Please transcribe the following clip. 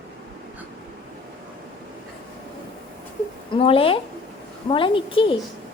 മോളെ, മോളെ നിക്കേ.